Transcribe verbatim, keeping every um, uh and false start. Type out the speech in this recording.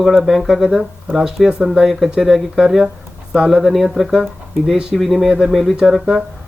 Bank ಆಗದ, ರಾಷ್ಟ್ರೀಯ ಸಂದಾಯ ಕಚೇರಿಯಾಗಿ ಕಾರ್ಯ, ಸಾಲದ ನಿಯಂತ್ರಕ, ವಿದೇಶಿ ವಿನಿಮಯದ ಮೇಲ್ವಿಚಾರಕ.